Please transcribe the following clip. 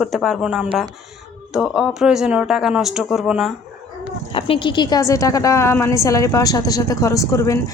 করতে পারবো না আমরা। তো অপ্রয়োজনীয় টাকা নষ্ট করব না। আপনি কি কি কাজে টাকাটা মানে স্যালারি পাওয়ার সাথে সাথে খরচ করবেন?